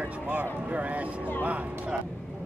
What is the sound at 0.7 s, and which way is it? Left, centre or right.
Speech, right.